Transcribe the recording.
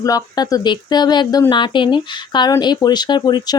ব্লগটা তো দেখতে হবে একদম না টেনে, কারণ এই পরিষ্কার পরিচ্ছন্ন।